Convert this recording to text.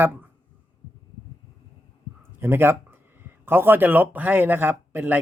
เห็นไหมครับ เขาก็จะลบให้นะครับ เป็นราย